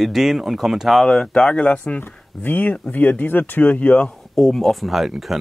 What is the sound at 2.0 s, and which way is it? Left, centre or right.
Speech, left.